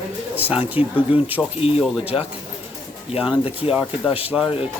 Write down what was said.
Sanki bugün çok iyi olacak. Yanındaki arkadaşlar.